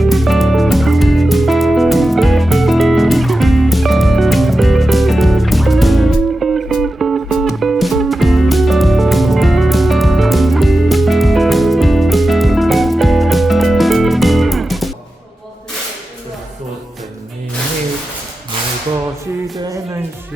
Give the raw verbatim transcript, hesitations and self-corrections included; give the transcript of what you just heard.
무엇이 되는.